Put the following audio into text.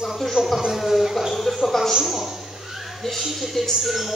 Voire deux fois par jour, des filles qui étaient expérimentées.